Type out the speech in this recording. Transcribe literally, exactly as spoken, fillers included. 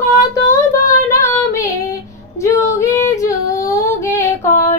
কত বা নামে যুগে যুগে কর।